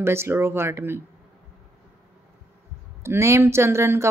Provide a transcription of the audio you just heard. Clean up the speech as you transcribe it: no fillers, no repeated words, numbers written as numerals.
Bachelor of art में। नेमचंद्रन का।